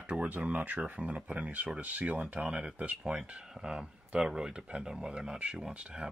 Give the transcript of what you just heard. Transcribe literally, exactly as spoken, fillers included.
Afterwards, and I'm not sure if I'm gonna put any sort of sealant on it at this point. Um, that'll really depend on whether or not she wants to have